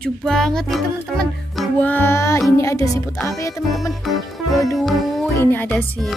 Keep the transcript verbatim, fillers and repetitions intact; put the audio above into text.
Lucu banget nih teman-teman. Wah, ini ada siput apa ya teman-teman? Waduh, ini ada siput.